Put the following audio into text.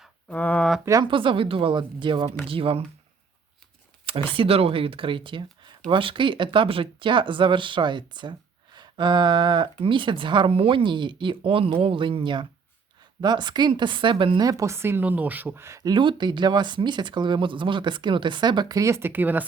Прям позавидувала дівам. Всі дороги відкриті. Важкий етап життя завершається. Місяць гармонії і оновлення. Да? Скиньте з себе непосильну ношу. Лютий для вас місяць, коли ви зможете скинути з себе крест, який ви на